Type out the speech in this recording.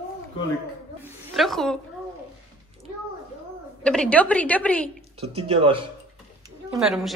Kolik? Trochu. Dobrý, dobrý, dobrý. Co ty děláš? Jíme může.